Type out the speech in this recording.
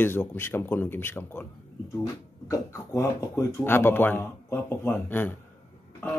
Wa kumshika mkono ungemshika mkono? Mtu kwa hapa kwetu ama Hapa pwani. Kwa hapa pwani.